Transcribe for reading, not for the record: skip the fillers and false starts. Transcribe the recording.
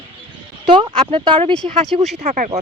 তো আপনার তো আরো বেশি হাসি খুশি থাকার কথা।